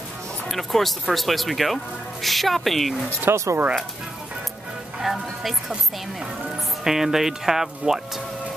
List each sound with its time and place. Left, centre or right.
0.5 s speech: centre
3.3 s speech: right
5.0 s speech: centre
6.8 s speech: centre